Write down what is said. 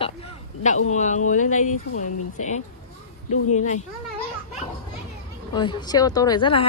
Đậu ngồi lên đây đi, xong rồi mình sẽ đu như thế này. Ôi, chiếc ô tô này rất là hay.